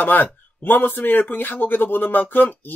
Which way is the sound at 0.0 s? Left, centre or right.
Left.